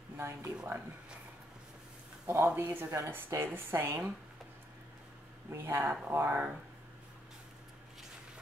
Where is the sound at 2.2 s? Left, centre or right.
Right.